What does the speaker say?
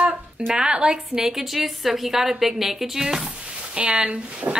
Matt likes Naked Juice, so he got a big Naked Juice, and I